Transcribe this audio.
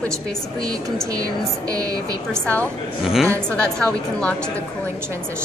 Which basically contains a vapor cell, and so that's how we can lock to the cooling transition.